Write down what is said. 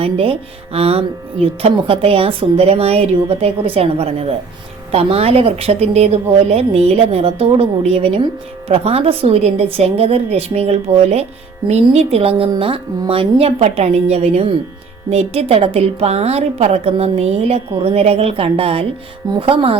ഭഗവാന്റെ ആ യുദ്ധമുഖത്തെ ആ സുന്ദരമായ രൂപത്തെക്കുറിച്ചാണ് പറഞ്ഞത്. തമാല വൃക്ഷത്തിന്റേതുപോലെ നീല നിറത്തോടു കൂടിയവനും പ്രഭാത സൂര്യന്റെ ചെങ്കതിർ രശ്മികൾ പോലെ മിന്നിത്തിളങ്ങുന്ന മഞ്ഞപ്പട്ടണിഞ്ഞവനും നെറ്റിത്തടത്തിൽ പാറിപ്പറക്കുന്ന നീല കുറുനിരകൾ കണ്ടാൽ മുഖമാ.